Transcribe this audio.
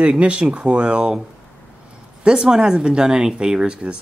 The ignition coil, this one hasn't been done any favors because it's